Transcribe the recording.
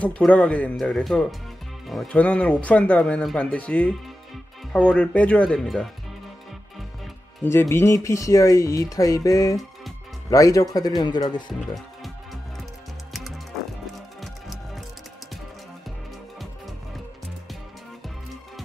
계속 돌아가게 됩니다. 그래서 전원을 off한 다음에는 반드시 파워를 빼줘야 됩니다. 이제 미니 PCIe 타입의 riser 카드를 연결하겠습니다.